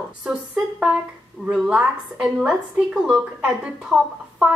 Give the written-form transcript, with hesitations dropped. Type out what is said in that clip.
So sit back, relax, and let's take a look at the top 5